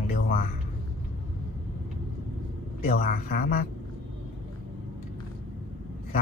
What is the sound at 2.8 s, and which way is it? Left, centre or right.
Speech, left.